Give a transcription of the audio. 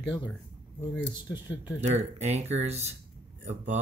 Together. When they stitched it They're anchors above.